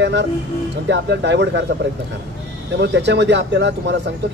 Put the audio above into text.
येणार आणि ते आपल्याला डायव्हर्ट करायचा प्रयत्न करणार. त्यामुळे त्याच्यामध्ये आपल्याला तुम्हाला सांगतो.